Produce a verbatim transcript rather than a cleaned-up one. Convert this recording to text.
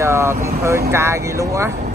កុំឃើញកាយគេលក់។